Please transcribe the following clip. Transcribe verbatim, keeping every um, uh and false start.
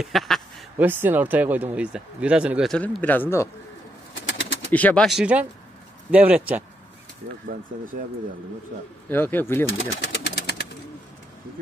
O yüzden ortaya koydum o yüzden. Birazını götürdüm, birazını da o. İşe başlayacaksın, devredeceksin. Yok, ben sana şey yapıyor yaptım yoksa. Yok yok, biliyorum biliyorum.